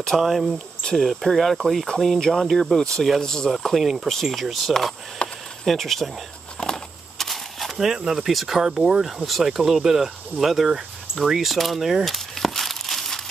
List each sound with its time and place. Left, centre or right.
0.2 s speech: centre
3.5 s speech: centre
5.2 s a sound: left
5.7 s speech: centre
7.2 s a sound: centre
7.8 s speech: centre